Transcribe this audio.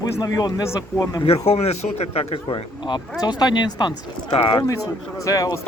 Визнав його незаконним. Верховный суд — это какой? А це остання інстанція. Верховний суд. Це